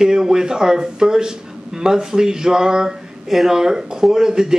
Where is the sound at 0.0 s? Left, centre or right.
Centre.